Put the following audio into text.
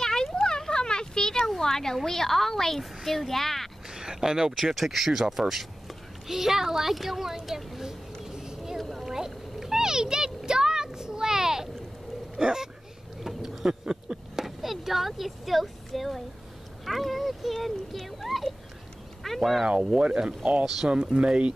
I want to put my feet in water. We always do that. I know, but you have to take your shoes off first. No, I don't want to get my shoes wet. Hey, the dog's wet. Yeah. The dog is so silly. How can get wet? Wow, what an awesome May